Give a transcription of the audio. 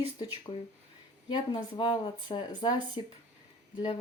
Кісточкою. Я б назвала це засіб для